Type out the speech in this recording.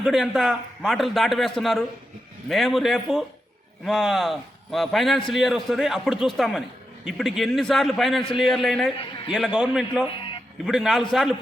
కూడా ఎంత మాటలు దాటివేస్తున్నారు. మేము రేపు మా ఫైనాన్షియల్ ఇయర్ వస్తుంది, అప్పుడు చూస్తామని. ఇప్పటికి ఎన్నిసార్లు ఫైనాన్షియల్ ఇయర్లు అయినాయి వీళ్ళ గవర్నమెంట్లో? ఇప్పుడు 4 సార్లు.